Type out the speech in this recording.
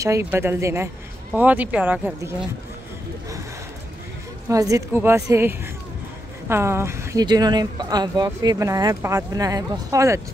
ही बदल देना है, बहुत ही प्यारा कर दिया है। मस्जिद कुबा से ये जो इन्होंने वॉक वे बनाया है, पाथ बनाया है, बहुत अच्छा।